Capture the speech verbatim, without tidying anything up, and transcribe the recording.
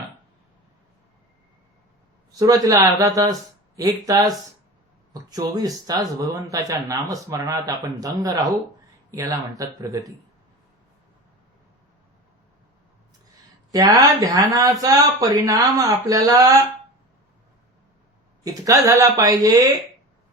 सुरुवातीला अर्धा तास, एक तास, मग चोवीस तास भगवंताच्या नामस्मरणात आपण दंग राहू, याला म्हणतात प्रगती. त्या ध्यानाचा परिणाम आपल्याला इतका झाला पाहिजे.